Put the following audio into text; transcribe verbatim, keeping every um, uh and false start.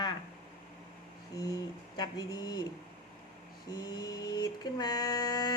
ขีดจับดีๆ ขีดขึ้นมา